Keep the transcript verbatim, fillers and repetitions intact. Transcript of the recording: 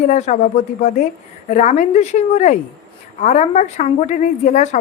জেলা সভাপতি পদে রামেন্দু সিংহ রায়, আরামবাগ সাংগঠনিক জেলা।